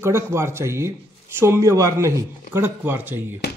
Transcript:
कड़क वार चाहिए, सौम्य वार नहीं, कड़क वार चाहिए।